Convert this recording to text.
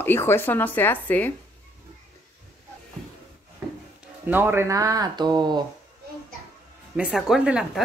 Hijo, eso no se hace. No, Renato. Me sacó el delantal.